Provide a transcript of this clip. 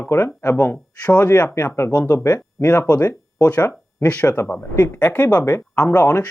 করেন এবং সহজেই আপনি আপনার গন্তব্যে নিরাপদে পৌঁছার নিশ্চয়তা পাবেন। ঠিক একইভাবে আমরা অনেক